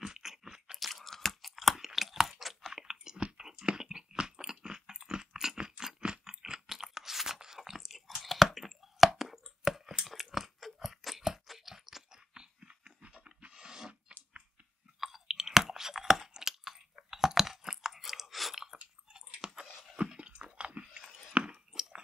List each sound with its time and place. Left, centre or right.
0.0 s crunch: centre
0.7 s chewing: centre
9.7 s a sound: centre
10.0 s crunch: centre
12.4 s chewing: right
15.0 s chewing: centre
19.3 s chewing: centre